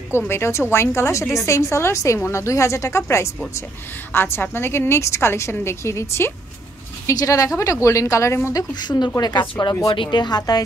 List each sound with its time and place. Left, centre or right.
0.3 s a woman's voice: left
7.1 s a woman's voice: left
9.2 s speech: left
9.8 s speech: left